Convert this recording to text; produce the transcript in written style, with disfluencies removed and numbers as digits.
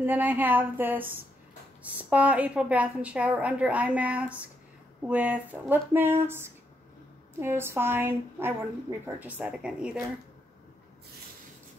And then I have this Spa April Bath and Shower Under Eye Mask with lip mask. It was fine. I wouldn't repurchase that again either.